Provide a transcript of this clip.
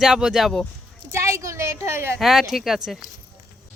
যাবো যাবো। যাই গো, লেট হয়ে যাচ্ছে। হ্যাঁ ঠিক আছে।